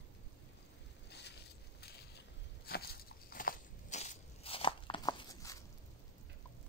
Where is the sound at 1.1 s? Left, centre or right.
Left; by 5.6 s centre.